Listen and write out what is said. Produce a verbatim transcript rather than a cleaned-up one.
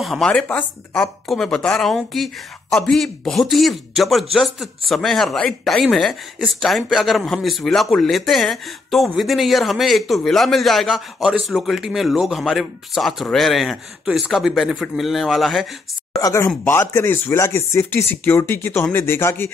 हमारे पास, आपको मैं बता रहा हूं कि अभी बहुत ही जबरदस्त समय है, राइट टाइम है। इस टाइम पे अगर हम इस विला को लेते हैं तो with in year हमें एक तो विला मिल जाएगा और इस लोकेलिटी में लोग हमारे साथ रह रहे हैं तो इसका भी बेनिफिट मिलने वाला है। अगर हम बात करें इस विला की सेफ्टी सिक्योरिटी की तो हमने देखा कि।